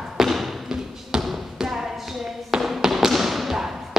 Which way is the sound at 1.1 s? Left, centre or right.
Right.